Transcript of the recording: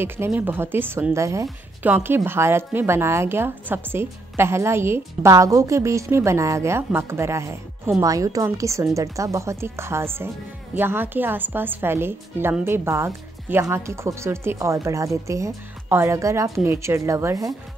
दिखने में बहुत ही सुंदर है, क्योंकि भारत में बनाया गया सबसे पहला ये बागों के बीच में बनाया गया मकबरा है। हुमायूं टॉम की सुंदरता बहुत ही खास है। यहाँ के आसपास फैले लंबे बाग यहाँ की खूबसूरती और बढ़ा देते हैं। और अगर आप नेचर लवर हैं।